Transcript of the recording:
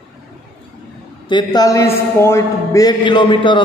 43.2 kilometre.